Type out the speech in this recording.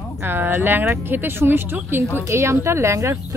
ল্যাংড়া খেতে সুমিষ্ট, কিন্তু এই আমটা ল্যাংড়ার।